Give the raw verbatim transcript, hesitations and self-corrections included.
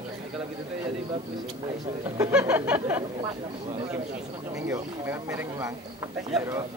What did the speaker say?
Kalau gitu teh jadi bagus. Ming yo, miring bang. Zero.